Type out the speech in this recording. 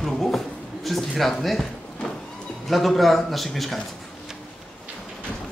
Klubów, wszystkich radnych, dla dobra naszych mieszkańców.